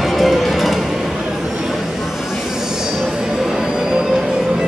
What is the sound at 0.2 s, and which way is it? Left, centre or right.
Music, centre.